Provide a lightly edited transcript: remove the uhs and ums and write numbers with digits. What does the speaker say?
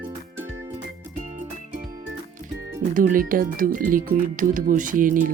2 litre liquid দুধ বসিয়ে নিলাম।